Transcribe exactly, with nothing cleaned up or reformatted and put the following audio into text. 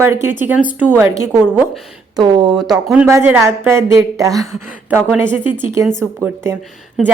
আর কি, chicken stew আর কি করবো। তো তখন বাজে রাত প্রায় দেড়টা, তখন এসেছি চিকেন স্যুপ করতে।